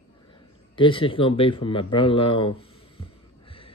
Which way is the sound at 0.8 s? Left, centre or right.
Centre.